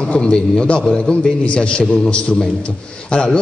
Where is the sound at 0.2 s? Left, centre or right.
Centre.